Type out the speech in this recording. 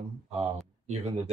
Even the